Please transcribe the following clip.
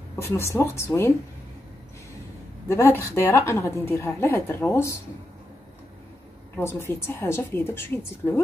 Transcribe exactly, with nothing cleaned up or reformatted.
وفي نفس الوقت زوين. دابا هاد الخضيره أنا غادي نديرها على هاد الروز. الروز ما فيه حتى حاجة، فيه داك شوية زيت العود.